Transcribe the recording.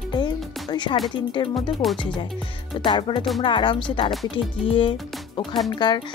ওই 3:30-এর মধ্যে পৌঁছে যায়। তো তারপরে তোমরা আরামসে তারাপীঠে গিয়ে ওখানকার